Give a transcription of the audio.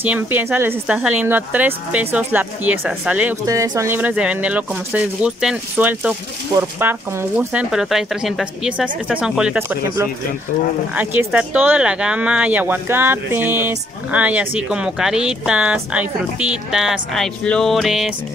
100 piezas les está saliendo a 3 pesos la pieza, ¿sale? Ustedes son libres de venderlo como ustedes gusten, suelto, por par, como gusten, pero trae 300 piezas. Estas son coletas, por ejemplo. Aquí está toda la gama, hay aguacates, hay así como caritas, hay frutitas, hay flores.